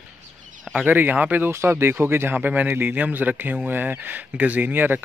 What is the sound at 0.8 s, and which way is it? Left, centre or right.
Speech, right.